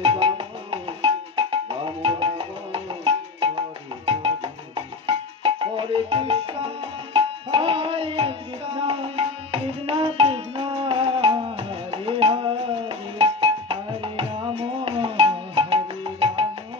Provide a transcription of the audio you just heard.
Ram Ram Ram Hare Hare. Hare Krishna Hare Krishna Krishna Krishna Hare Hare, Hare Ram Hare Ram.